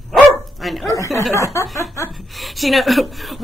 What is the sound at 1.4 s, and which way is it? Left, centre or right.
Speech, left.